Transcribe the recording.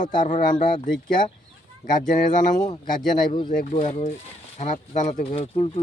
তারপরে আমরা দেখিয়া গার্জিয়ানের জানাবো, গার্জিয়ান আইব, দেখবো, আর থানাত জানাতে টুল।